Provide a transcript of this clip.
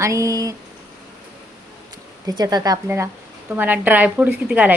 आणि त्याच्यात आता आपल्याला तुम्हाला ड्रायफ्रूट्स किती घालायचे.